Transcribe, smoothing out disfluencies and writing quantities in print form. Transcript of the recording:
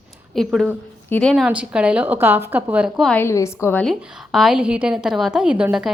ఇప్పుడు ఇదే non stick కడాయిలో ఒక హాఫ్ కప్ వరకు ఆయిల్ వేసుకోవాలి. ఆయిల్ హీట్ అయిన తర్వాత ఈ దొండకాయ.